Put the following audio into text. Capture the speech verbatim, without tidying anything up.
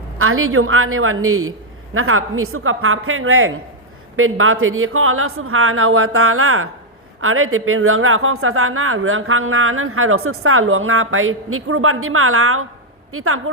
อาลียุมอาในวันนี้นะครับมีสุขภาพแข็งแรง เป็นบ่าวที่ดีของอัลลอฮฺซุบฮานะฮูวะตะอาลา อะไรที่เป็นเรื่องราวของศาสนาเรื่องข้างหน้านั้นให้เราศึกษาล่วงหน้าไปนี่กุรบันที่มาแล้วที่ทำกุ